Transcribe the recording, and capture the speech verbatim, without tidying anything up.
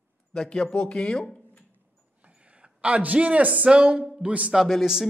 Daqui a pouquinho. A direção do estabelecimento.